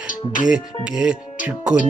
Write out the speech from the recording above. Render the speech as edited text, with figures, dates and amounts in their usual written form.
Gay, gay, tu connais.